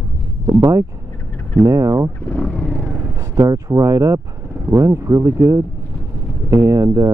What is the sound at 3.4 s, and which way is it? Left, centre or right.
Speech, right.